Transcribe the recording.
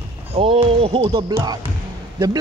Oh, the block. The